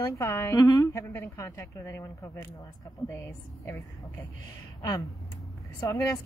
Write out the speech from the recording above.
Feeling fine. Haven't been in contact with anyone COVID in the last couple of days. Everything okay. So I'm going to ask.